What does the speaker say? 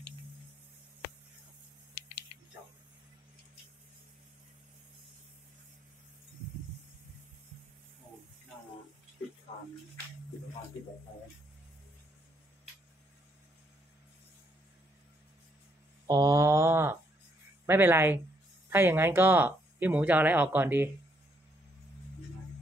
โอ้น่าปิดคานปิดคานปิดอะไรไป อ๋อ ไม่เป็นไร ถ้าอย่างนั้นก็พี่หมูจะเอาอะไรออกก่อนดี